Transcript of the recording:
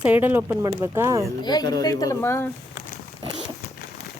ಸೈಡಲ್ಲಿ ಓಪನ್ ಮಾಡಬೇಕಾ? ಎಲ್ಲಿ ಬೇಕಾದ್ರೂ. ಐತಲ್ಲಮ್ಮ.